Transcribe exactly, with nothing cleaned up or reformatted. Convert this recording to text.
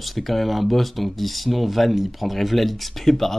Se fait quand même un boss, donc sinon Van il prendrait v'là l'X P par